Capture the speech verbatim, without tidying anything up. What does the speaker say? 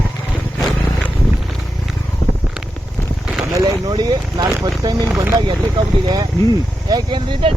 ಆಮೇಲೆ ನೋಡಿ, ನಾನು ಫಸ್ಟ್ ಟೈಮ್ ಇಲ್ಲಿ ಬಂದಾಗ ಹೆದ್ರಿಕೊಂಡ್ಬಿಟ್ಟಿದೆ. ಹ್ಮ್ ಯಾಕೆಂದ್ರೆ ಇದೆ.